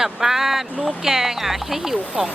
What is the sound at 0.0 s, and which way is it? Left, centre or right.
Speech, centre.